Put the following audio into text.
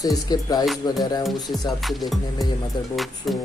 से इसके प्राइस वगैरह हैं उस हिसाब से देखने में ये मदरबोर्ड।